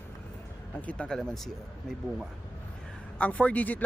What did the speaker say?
Ang kitang kalamansi, oh, may bunga. Ang 4-digit.